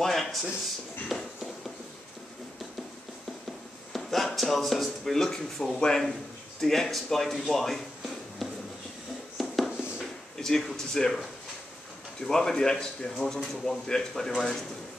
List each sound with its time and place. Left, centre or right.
0.0 s speech: centre
1.0 s a sound: centre
3.9 s speech: centre
9.7 s a sound: centre
10.3 s speech: centre
12.2 s speech: centre